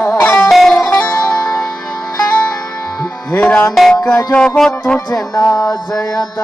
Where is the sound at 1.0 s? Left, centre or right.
Left.